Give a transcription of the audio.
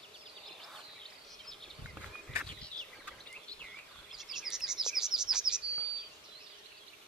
(no speech)